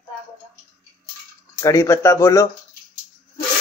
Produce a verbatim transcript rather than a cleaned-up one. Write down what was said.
कड़ी पत्ता बोलो।